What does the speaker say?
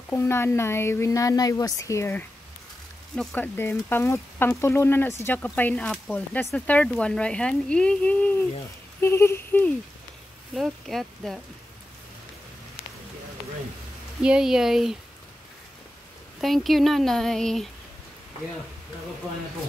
Kung nanay, when nanay was here. Look at them. Pangtulo na na si Jack pineapple. That's the third one, right, Han? Yee! Yeah. Look at that. Yay, yay. Thank you, nanay. Yeah, have a pineapple.